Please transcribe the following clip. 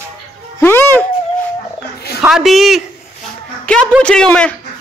हादी क्या पूछ रही हूँ मैं?